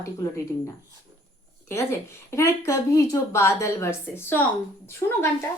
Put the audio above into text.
Particular reading না, ঠিক আছে? এখানে কভি জো বাদল বারসে সং, শুনো গানটা।